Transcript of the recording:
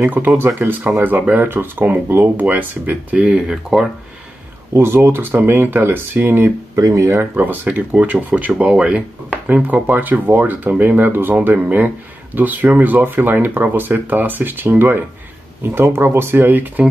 Vem com todos aqueles canais abertos como Globo, SBT, Record. Os outros também, Telecine, Premiere, para você que curte um futebol aí. Vem com a parte VOD também, né, dos On Demand, dos filmes offline para você estar assistindo aí. Então, para você aí que tem